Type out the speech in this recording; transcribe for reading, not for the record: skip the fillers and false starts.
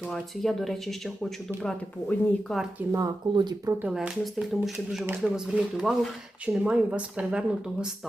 Ситуацію. Я, до речі, ще хочу добрати по одній карті на колоді протилежностей, тому що дуже важливо звернути увагу, чи немає у вас перевернутого стану.